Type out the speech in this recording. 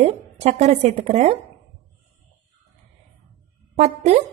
சர்க்கரை சேர்த்துக்கிறேன். 10.